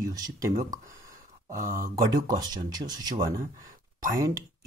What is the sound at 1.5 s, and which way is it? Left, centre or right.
Speech, right.